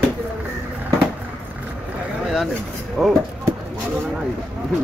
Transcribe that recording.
තමයි දාන්නේ. ඔව්. මාළු නම් හරි.